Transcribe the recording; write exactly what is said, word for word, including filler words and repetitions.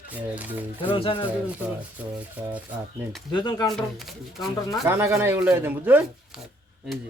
এক দুই তিন চার পাঁচ ছয় সাত আট নিন। দুজন কাউন্টার কাউন্টার না। কানা কানা এগুলো দেন, বুঝছেন? এই যে।